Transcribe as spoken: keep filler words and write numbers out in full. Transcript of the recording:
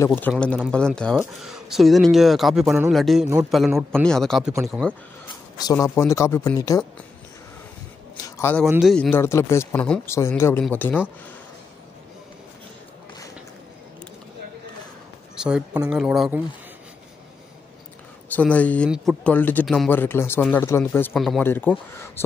கொடுத்துருக்காங்களே, இந்த நம்பர் தான் தேவை. ஸோ இதை நீங்கள் காப்பி பண்ணணும், இல்லாட்டி நோட் பேடில் நோட் பண்ணி அதை காப்பி பண்ணிக்கோங்க. ஸோ நான் இப்போ வந்து காப்பி பண்ணிட்டேன். அதை வந்து இந்த இடத்துல பேஸ்ட் பண்ணணும். ஸோ எங்கே அப்படின்னு பார்த்தீங்கன்னா, ஸோ வெயிட் பண்ணுங்கள், லோட் ஆகும். ஸோ இந்த input twelve digit number இருக்குல்ல, ஸோ அந்த இடத்துல வந்து பேஸ்ட் பண்ணுற மாதிரி இருக்கும். ஸோ.